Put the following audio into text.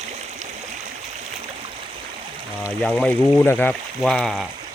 ยังไม่รู้นะครับว่า